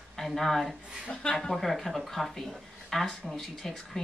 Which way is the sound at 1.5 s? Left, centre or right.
Centre.